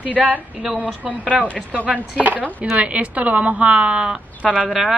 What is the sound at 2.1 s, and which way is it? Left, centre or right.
Speech, right.